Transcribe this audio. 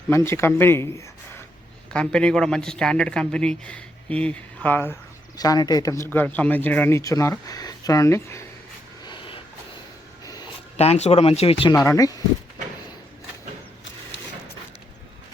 మంచి కంపెనీ కూడా మంచి స్టాండర్డ్ కంపెనీ. ఈ శానిటరీ ఐటమ్స్ సంబంధించినవన్నీ ఇచ్చున్నారు చూడండి. ట్యాంక్స్ కూడా మంచిగా ఇచ్చున్నారండి.